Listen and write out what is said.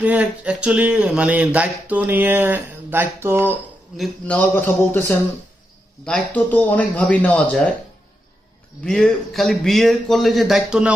আপনি অ্যাকচুয়ালি মানে দায়িত্ব নেওয়ার কথা বলতেছেন, দায়িত্ব তো অনেকভাবেই নেওয়া যায়। খালি বিয়ে করলে যে দায়িত্ব নেওয়া।